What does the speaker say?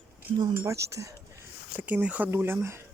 Ну, вон, бачите, такими ходулями.